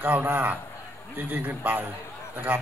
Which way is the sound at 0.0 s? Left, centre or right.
Right.